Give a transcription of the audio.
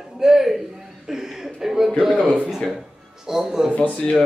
Nee! Ik ben Kirby kan wel vliegen. Of was hij...